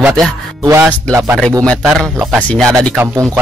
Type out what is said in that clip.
Buat ya, luas 8.000 meter, lokasinya ada di Kampung.